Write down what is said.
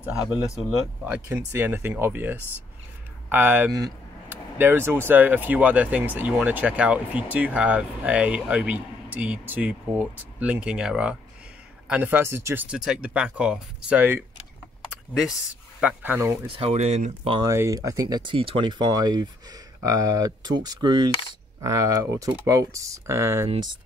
To have a little look, but I couldn't see anything obvious. There is also a few other things that you want to check out if you do have a OBD2 port linking error. And the first is just to take the back off. So this back panel is held in by, I think they're T25 Torx screws or Torx bolts, and